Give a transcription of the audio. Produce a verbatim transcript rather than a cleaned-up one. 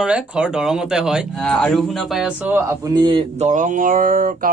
ঘৰ দৰঙতে হয়, আৰু শুনা পাই আছো আপুনি দৰঙৰ।